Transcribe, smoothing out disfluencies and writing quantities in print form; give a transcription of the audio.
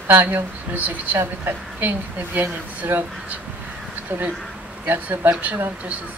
Paniom, które zechciały tak piękny wieniec zrobić, który jak zobaczyłam, to się